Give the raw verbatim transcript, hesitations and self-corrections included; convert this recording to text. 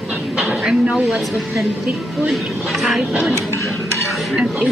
I know what's authentic food, Thai food, and.